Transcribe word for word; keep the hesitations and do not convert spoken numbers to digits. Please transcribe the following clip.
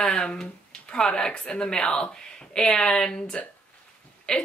um, products in the mail, and it's